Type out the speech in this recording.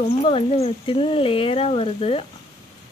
ரொம்ப வந்து தின் லேயராக வருது.